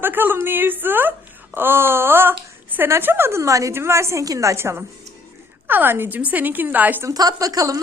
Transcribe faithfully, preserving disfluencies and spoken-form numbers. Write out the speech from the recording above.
Bakalım Nehirsu. Oo, sen açamadın mı anneciğim? Ver seninkini de açalım. Al anneciğim, seninkini de açtım. Tat bakalım.